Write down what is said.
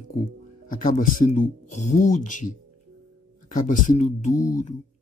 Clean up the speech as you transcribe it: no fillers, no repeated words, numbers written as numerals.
Acaba sendo rude, acaba sendo duro.